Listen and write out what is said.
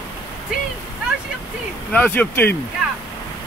10! Nou is hij op 10. Nou is hij op 10. Ja.